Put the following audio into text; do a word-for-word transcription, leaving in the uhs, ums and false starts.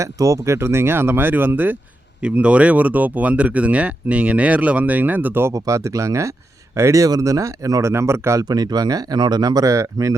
தோப்பு கேட்டிருந்தீங்க. அந்த மாதிரி வந்து இந்த ஒரே ஒரு தோப்பு வந்திருக்குதுங்க. நீங்கள் நேரில் வந்தீங்கன்னா இந்த தோப்பை பார்த்துக்கலாங்க. ஐடியா இருந்ததுன்னா என்னோடய நம்பருக்கு கால் பண்ணிட்டு வாங்க. என்னோடய நம்பரை மீண்டும்.